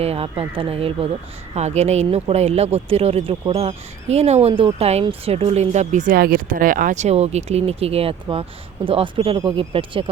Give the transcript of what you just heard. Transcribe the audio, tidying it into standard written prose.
App ಅಂತಲೇ ಹೇಳ್ಬೋದು. ಹಾಗೆಯೇ ಇನ್ನೂ ಕೂಡ ಎಲ್ಲ ಗೊತ್ತಿರೋರಿದ್ದರೂ ಕೂಡ ಏನೋ ಒಂದು ಟೈಮ್ ಶೆಡ್ಯೂಲಿಂದ ಬ್ಯುಸಿ ಆಗಿರ್ತಾರೆ. ಆಚೆ ಹೋಗಿ ಕ್ಲಿನಿಕ್ಕಿಗೆ ಅಥವಾ ಒಂದು ಹಾಸ್ಪಿಟಲ್ಗೆ ಹೋಗಿ ಬ್ಲಡ್ ಚೆಕಪ್.